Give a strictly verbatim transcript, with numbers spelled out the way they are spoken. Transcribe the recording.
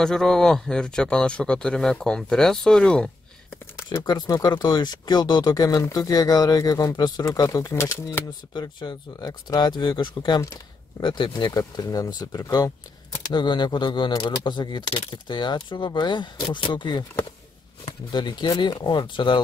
Žiūrovo ir čia panašu, kad turime kompresorių. Šiaip karts nuo karto iškildavo tokia mintukė, gal reikia kompresoriuką tokį mašininį nusipirkt čia ekstra atveju kažkokiam, bet taip niekad ir nenusipirkau. Daugiau nieko daugiau negaliu pasakyt, kaip tik tai ačiū labai už tokį dalykėlį. O ir čia dar.